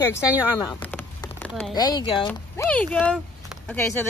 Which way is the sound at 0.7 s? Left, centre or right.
Centre.